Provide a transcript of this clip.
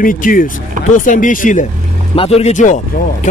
200 95 yili. Motorga javob.